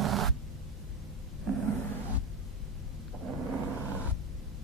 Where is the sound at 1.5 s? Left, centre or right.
Right.